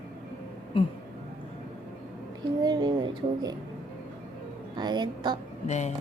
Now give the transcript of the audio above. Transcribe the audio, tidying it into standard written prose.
응. 빙글빙글 조개. 알겠다. 네.